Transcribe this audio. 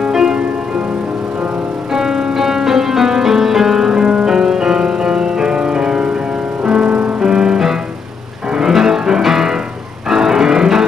(no speech)